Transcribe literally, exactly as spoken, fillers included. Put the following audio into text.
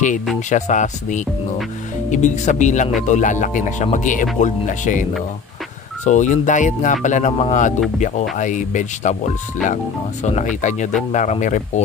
Shedding siya sa snake, no. Ibig sabihin lang nito, lalaki na siya, mag-e-evolve na siya, eh, no. So, yung diet nga pala ng mga dubia ko ay vegetables lang, no. So, nakita nyo dun, parang may repolyo.